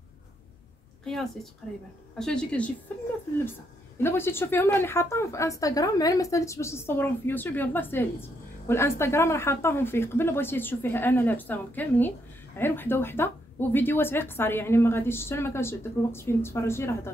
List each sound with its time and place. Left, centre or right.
1.0 s a woman's voice: centre
4.0 s speech: centre